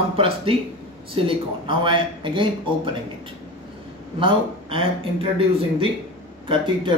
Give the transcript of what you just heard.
Compress the silicone. Now I am again opening it. Now I am introducing the catheter.